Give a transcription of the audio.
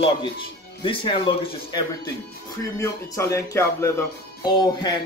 Luggage. This hand luggage is everything. Premium Italian calf leather, all hand.